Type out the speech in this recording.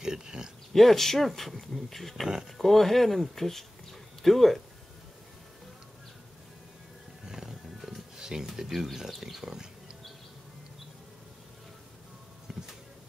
It. Yeah, sure. Just go ahead and just do it. Yeah, it doesn't seem to do nothing for me.